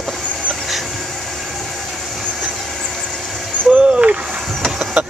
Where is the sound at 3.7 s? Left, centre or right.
Right.